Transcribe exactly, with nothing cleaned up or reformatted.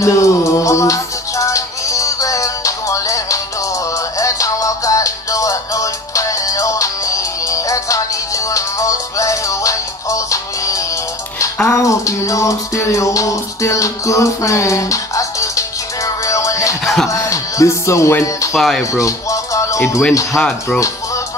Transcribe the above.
Knows. I hope you know I'm still your hope, still a good friend. This song went fire, bro. It went hard, bro.